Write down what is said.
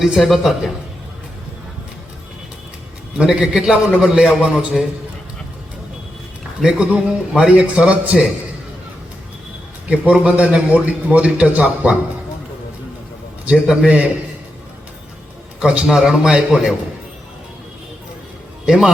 સાહેબ હતા ત્યાં. મને કે કેટલામો નંબર લઈ આવવાનો છે? મેં કીધું, મારી એક શરત છે કે પોરબંદરને મોદી ટચ આપવાનું, જે તમે કચ્છના રણમાં આપ્યો ને એવું. એમાં.